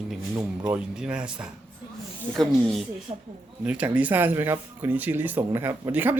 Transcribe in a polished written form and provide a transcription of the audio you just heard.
หนึ่งหนุ่มรออยู่ที่หน้าสระ แล้วก็มี รู้จักลิซ่าใช่ไหมครับ คนนี้ชื่อลิสงนะครับสวัสดีครับ。